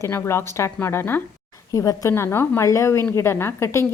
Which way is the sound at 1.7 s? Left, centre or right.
Left.